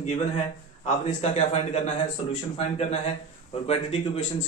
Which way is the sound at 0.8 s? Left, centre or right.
Left.